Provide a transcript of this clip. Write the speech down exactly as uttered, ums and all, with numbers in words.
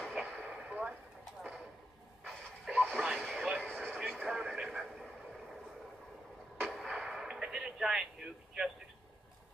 Right, what? Dude, perfect. I did a giant nuke just to.